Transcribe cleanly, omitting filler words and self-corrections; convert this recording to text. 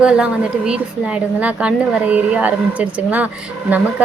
எல்லாம் வந்துட்டு வீடு ஃபுல்லாகிடுங்களா, கண்ணு வர எரிய ஆரம்பிச்சிருச்சுங்களா. நமக்கு.